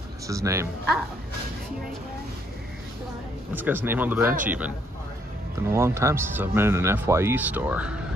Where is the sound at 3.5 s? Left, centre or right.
Centre.